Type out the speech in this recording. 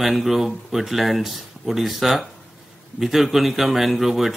Mangrove wetlands Odisha, Bhitarkanika mangrove.